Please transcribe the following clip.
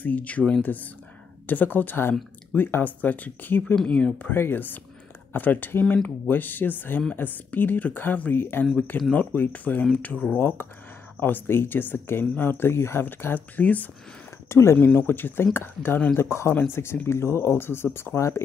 During this difficult time, we ask that you keep him in your prayers. Afrotainment wishes him a speedy recovery, and we cannot wait for him to rock our stages again. Now that you have it, guys, please do let me know what you think down in the comment section below. Also subscribe.